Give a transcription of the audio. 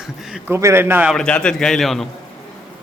Copyright ના આવે, આપણે જાતે જ ગાઈ લેવાનું.